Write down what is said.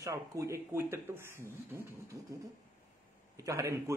យល់គួចអីគួចទឹកទៅចុះហេតុអីមិនគួច?